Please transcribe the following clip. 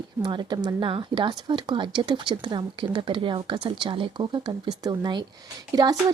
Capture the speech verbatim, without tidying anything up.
మారటం వలన ఈ రాశి వారికి ఆధ్యాత్మిక చింతన ముఖ్యంగా పెరిగే అవకాశాలు చాలా ఎక్కువగా కనిపిస్తూ ఉన్నాయి. ఈ రాశి వారి.